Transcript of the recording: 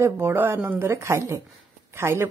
ବଡ଼ ଆନନ୍ଦରେ ଖାଇଲେ। ଖାଇଲେ।